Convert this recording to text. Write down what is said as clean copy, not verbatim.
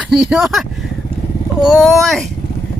นี่เนาะ โอ้ย